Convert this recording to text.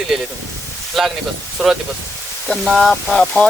दिलेले तुम्ही लागणीपासून, सुरुवातीपासून? त्यांना.